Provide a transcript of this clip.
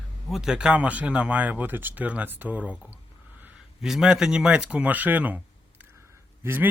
От яка машина має бути 2014 року. Візьмете німецьку машину, візьміть.